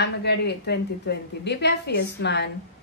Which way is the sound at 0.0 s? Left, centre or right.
Left.